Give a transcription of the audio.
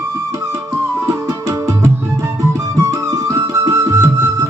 (no speech)